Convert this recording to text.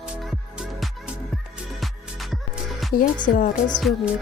Я взяла разъемный.